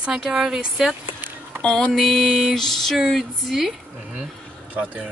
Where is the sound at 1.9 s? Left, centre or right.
Centre.